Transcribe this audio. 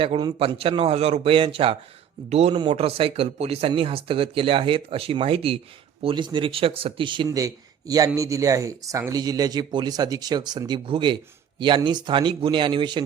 कडून 95,000 रुपयांच्या दोन मोटरसायकल पोलिसांनी हस्तगत केल्या आहेत, अशी माहिती पोलीस निरीक्षक सतीश शिंदे यांनी दिली आहे. सांगली जिल्ह्याचे पोलीस अधीक्षक संदीप घुगे यांनी स्थानिक गुन्हे अन्वेषण.